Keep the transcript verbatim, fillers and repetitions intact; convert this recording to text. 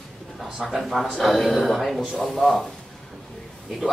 Rasakan panas api itu, wahai musuh Allah. Itu.